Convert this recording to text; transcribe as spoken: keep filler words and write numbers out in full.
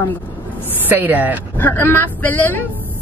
Say that. Hurting my feelings.